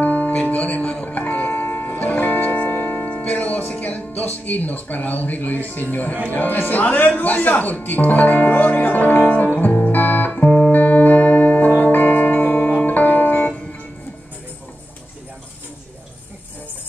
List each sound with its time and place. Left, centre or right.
0.0 s music: left
6.3 s speech: left
10.4 s music: left
10.7 s music: left